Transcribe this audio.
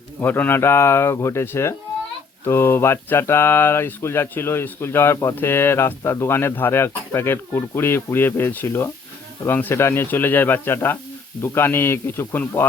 ঘটনাটা ঘটেছে। তো বাচ্চাটা স্কুল যাচ্ছিল, স্কুল যাওয়ার পথে রাস্তা দোকানের ধারে এক প্যাকেট কুড়কুড়ি কুড়িয়ে পেয়েছিল এবং সেটা নিয়ে চলে যায় বাচ্চাটা। দোকানি কিছুক্ষণ পর।